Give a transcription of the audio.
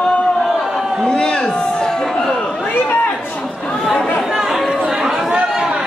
Yes.